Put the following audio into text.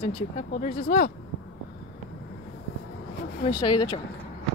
And two cup holders as well. Let me show you the trunk.